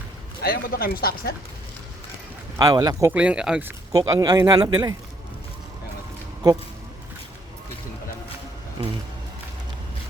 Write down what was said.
Ayaw mo doon kay Mustafa, sir? Ah, wala. Coke lang yung, Coke ang hinanap nila eh. Coke. Kitchen pala.